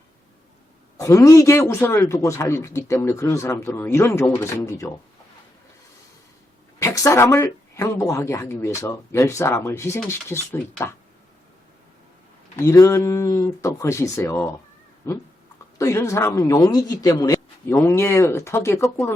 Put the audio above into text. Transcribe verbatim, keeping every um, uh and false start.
공익에 우선을 두고 살기 때문에 그런 사람들은 이런 경우도 생기죠. 백 사람을 행복하게 하기 위해서 열 사람을 희생시킬 수도 있다. 이런 또 것이 있어요. 응? 또 이런 사람은 용이기 때문에 용의 턱에 거꾸로.